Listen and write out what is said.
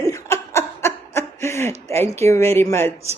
Thank you very much.